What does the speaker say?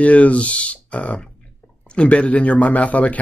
Is embedded in your MyMathLab account.